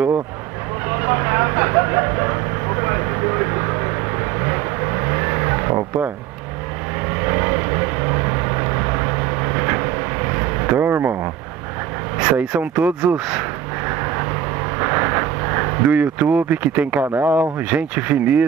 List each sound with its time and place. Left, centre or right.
0.8 s vehicle: right
7.2 s vehicle: right
12.2 s speech: right
14.8 s a sound: right
17.0 s speech: right
17.6 s speech: right